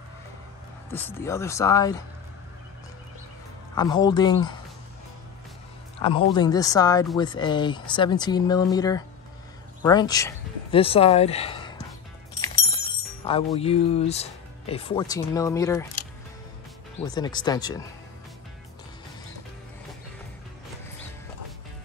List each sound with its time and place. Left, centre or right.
0.9 s speech: centre
3.7 s speech: centre
5.9 s speech: centre
13.2 s speech: centre
17.0 s speech: centre